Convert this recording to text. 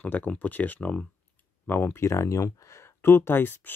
Tą taką pocieszną, małą piranią. Tutaj z